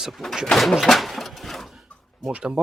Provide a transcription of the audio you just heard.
Получается. Може там.